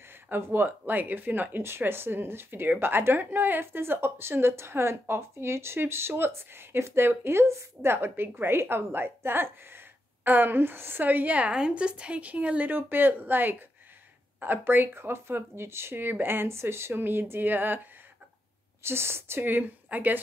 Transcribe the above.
of what, like, if you're not interested in this video. But I don't know if there's an option to turn off YouTube Shorts. If there is, that would be great. I would like that. So yeah, I'm just taking a little bit like a break off of YouTube and social media just to, I guess,